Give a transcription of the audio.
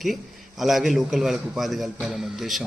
అలాగే లోకల్ వాళ్ళకు ఉపాధి కల్పించాలనే ఉద్దేశం.